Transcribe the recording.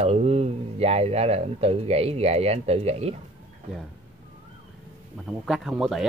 Tự dài ra là anh tự gãy, gãy anh tự gãy. Dạ. Mình không có cắt, không có tỉa.